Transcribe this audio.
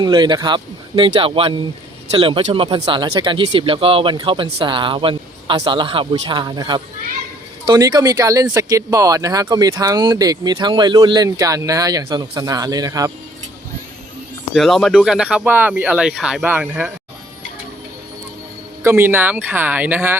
เลยนะครับ เนื่องจากวันเฉลิมพระชนมพรรษารัชกาลที่ 10 แล้วก็วันเข้าพรรษาวันอาสาฬหบูชานะครับ ตรงนี้ก็มีการเล่นสเก็ตบอร์ดนะฮะก็มีทั้งเด็กมีทั้งวัยรุ่นเล่นกันนะฮะอย่างสนุกสนานเลยนะครับ เดี๋ยวเรามาดูกันนะครับว่ามีอะไรขายบ้างนะฮะ ก็มีน้ำขายนะฮะ